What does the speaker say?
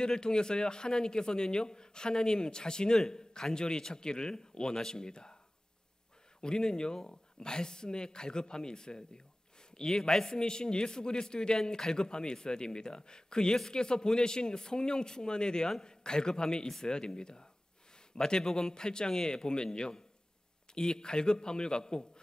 를 통해서요, 하나님께서는요, 하나님 자신을 간절히 찾기를 원하십니다. 우리는요, 말씀에 갈급함이 있어야 돼요. 이 말씀이신 예수 그리스도에 대한 갈급함이 있어야 됩니다. 그 예수께서 보내신 성령 충만에 대한 갈급함이 있어야 됩니다. 마태복음 8장에 보면요, 이 갈급함을 갖고